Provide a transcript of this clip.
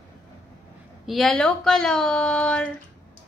Yellow color.